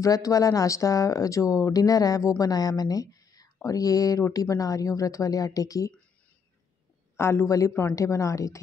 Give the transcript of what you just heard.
व्रत वाला नाश्ता जो डिनर है वो बनाया मैंने, और ये रोटी बना रही हूँ व्रत वाले आटे की, आलू वाली परांठे बना रही थी।